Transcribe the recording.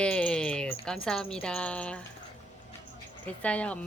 네, 감사합니다. 됐어요, 엄마.